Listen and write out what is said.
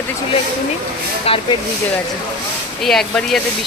ছিল এক্ষুনি কার্পেট ভিজে গেছে, এই একবারই যাতে।